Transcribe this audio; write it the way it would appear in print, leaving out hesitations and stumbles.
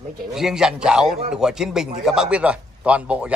Riêng dàn chảo của Chín Bình thì các bác biết rồi, toàn bộ.